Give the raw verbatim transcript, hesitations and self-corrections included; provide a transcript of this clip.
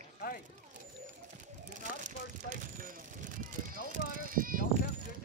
Hey, you're not at first base. There's no runner. Y'all tell,